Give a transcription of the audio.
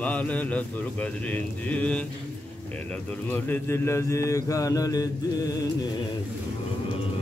ليلة القدر ليلة المولد الذي كان للدين.